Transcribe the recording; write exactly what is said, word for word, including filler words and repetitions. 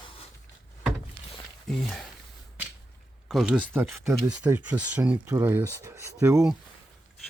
I korzystać wtedy z tej przestrzeni, która jest z tyłu.